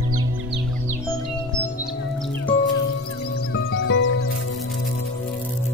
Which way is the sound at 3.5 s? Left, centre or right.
Left.